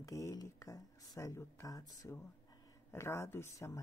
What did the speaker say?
Angelica salutatio. Радуйся,